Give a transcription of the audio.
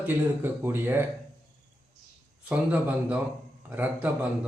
இருக்கக்கூடிய சொந்த பந்தம், இரத்த பந்தம்.